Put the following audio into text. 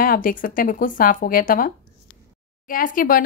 आप देख सकते हैं बिल्कुल साफ हो गया तवा। गैस के बर्नर।